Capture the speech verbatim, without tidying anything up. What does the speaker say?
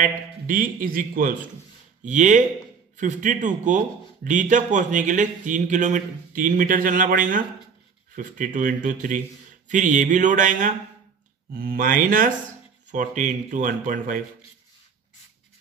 At D is equals to, ये fifty to को D तक पहुंचने के लिए तीन किलोमीटर तीन मीटर चलना पड़ेगा, fifty two into three. फिर ये भी लोड आएगा minus forty into one point five.